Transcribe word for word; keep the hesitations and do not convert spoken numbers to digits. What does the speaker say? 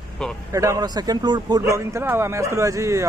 ଏଇଟା ଆମର second food food blogging ଥିଲା। ଆଉ ଆମେ ଆସିଥିଲୁ ଆଜି।